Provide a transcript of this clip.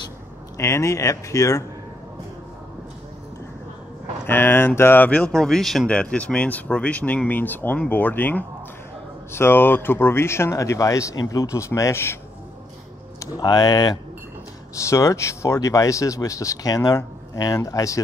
Any app here, and we'll provision that. This means provisioning means onboarding. So to provision a device in Bluetooth Mesh, I search for devices with the scanner and I select.